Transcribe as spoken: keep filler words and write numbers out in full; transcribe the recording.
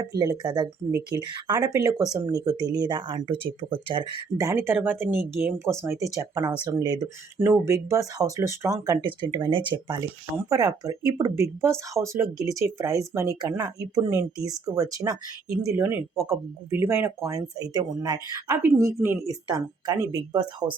ఆడపిల్లలు కదా నిఖిల్, ఆడపిల్ల కోసం నీకు తెలియదా అంటూ చెప్పుకొచ్చారు. దాని తర్వాత నీ గేమ్ కోసం అయితే చెప్పనవసరం లేదు. నువ్వు బిగ్ బాస్ హౌస్లో స్ట్రాంగ్ కంటెస్టెంట్ అనే చెప్పాలి. బంపర్ ఆఫర్ ఇప్పుడు బిగ్ బాస్ హౌస్లో గెలిచే ప్రైజ్ మనీ కన్నా ఇప్పుడు నేను తీసుకువచ్చిన ఇందులోని ఒక విలువైన కాయిన్స్ అయితే ఉన్నాయి. అవి నీకు నేను ఇస్తాను. కానీ big boss house.